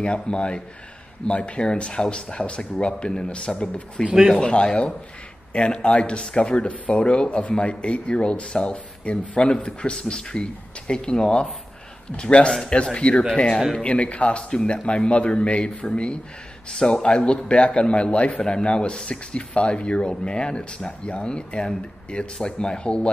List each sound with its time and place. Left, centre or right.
0.0 s speech: left
4.0 s speech: right
4.4 s speech: left
6.7 s speech: left
14.5 s speech: centre
14.9 s speech: left